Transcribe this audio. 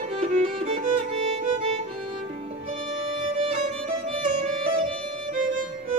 (no speech)